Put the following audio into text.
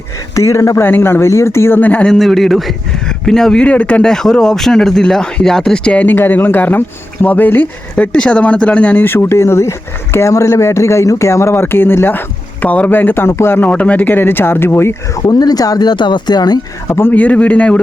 തീയിടേണ്ട പ്ലാനിങ്ങിലാണ്. വലിയൊരു തീ തന്നെ ഞാനിന്ന് ഇവിടെ ഇടും. പിന്നെ വീഡിയോ എടുക്കേണ്ട ഒരു ഓപ്ഷൻ എന്റെ അടുത്തില്ല, രാത്രി സ്റ്റാൻഡിങ് കാര്യങ്ങളും കാരണം. മൊബൈൽ 8 ശതമാനത്തിലാണ് ഞാൻ ഈ ഷൂട്ട് ചെയ്യുന്നത്. ക്യാമറയിലെ ബാറ്ററി കഴിഞ്ഞു, ക്യാമറ വർക്ക് ചെയ്യുന്നില്ല. പവർ ബാങ്ക് തണുപ്പ് കാരണം ഓട്ടോമാറ്റിക്കായിട്ട് അതിന്റെ ചാർജ് പോയി. ഒന്നിലും ചാർജ് ഇല്ലാത്ത അവസ്ഥയാണ്. അപ്പം ഈ ഒരു വീഡിയോ ഞാൻ ഇവിടെ.